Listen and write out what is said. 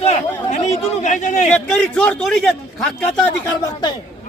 आणि इथून उठायचं नाही. शेतकरी चोर थोडी घेत, हक्काचा अधिकार मागताय.